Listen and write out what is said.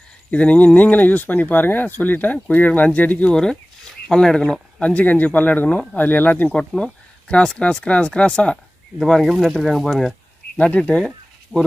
இதை நீங்களும் யூஸ் பண்ணி பாருங்கள். சொல்லிட்டேன். குழி எடுக்கணும், 5 அடிக்கு ஒரு பள்ளம் எடுக்கணும், 5க்கு 5 பள்ளம் எடுக்கணும். அதில் எல்லாத்தையும் கொட்டணும். Cross cross cross கிராஸாக இது பாருங்கள் எப்படி நட்டுருக்காங்க பாருங்கள். நட்டுட்டு ஒரு